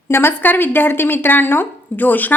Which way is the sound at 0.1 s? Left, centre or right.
Left.